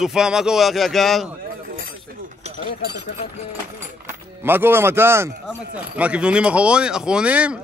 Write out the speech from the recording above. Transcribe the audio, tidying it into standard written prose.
סופה, מה קורה אחי יקר? מה קורה מתן? מה, כוונונים אחרונים?